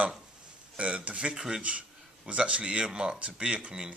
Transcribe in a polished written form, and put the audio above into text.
The vicarage was actually earmarked to be a community.